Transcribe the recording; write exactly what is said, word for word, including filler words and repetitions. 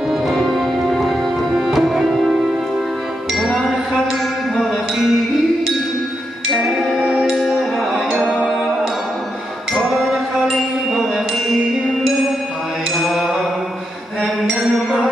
כל הנחלים הולכים אל הים, כל הנחלים הולכים הים.